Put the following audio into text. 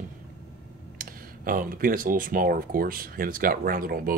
The peanut's a little smaller, of course, and it's got rounded on both.